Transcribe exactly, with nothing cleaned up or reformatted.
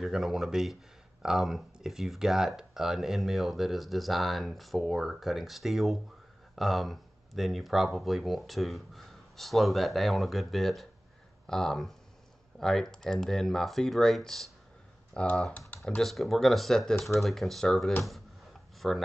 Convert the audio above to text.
You're gonna wanna be. Um, if you've got an end mill that is designed for cutting steel, um, then you probably want to slow that down a good bit. Um, all right, and then my feed rates, uh, I'm just, we're gonna set this really conservative for now.